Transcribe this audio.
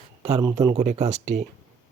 তার মতন করে কাজটি।